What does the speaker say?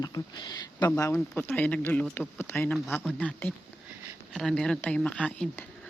Ako, babaon po tayo, nagluluto po tayo ng baon natin para meron tayong makain.